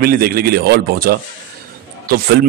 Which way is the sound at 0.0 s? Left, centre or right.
Right.